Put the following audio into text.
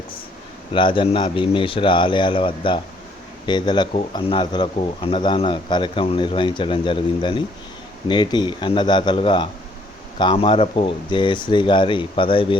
రాజన్న భీమేశ్వర ఆలయాల వద్ద పేదలకు అన్నార్థులకు అన్నదాన కార్యక్రమం నిర్వహించడం జరిగిందని, నేటి అన్నదాతలుగా కామారపు జయశ్రీ గారి పదవి.